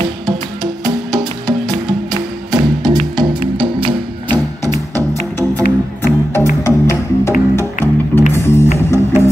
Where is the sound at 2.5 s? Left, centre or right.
Right.